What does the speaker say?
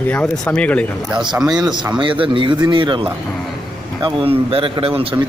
ಯಾವುದೇ ಸಮಯಗಳಿರಲ್ಲ, ಯಾವ ಸಮಯದ ನಿಗದಿನೇ ಇರಲ್ಲ. ನಾವು ಬೇರೆ ಕಡೆ ಒಂದು ಸಮಿತಿ.